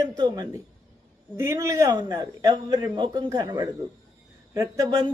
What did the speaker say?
ఎంతోమంది దీనులుగా ఉన్నారు. ఎవరి ముఖం కనబడదు. రక్తబంధు.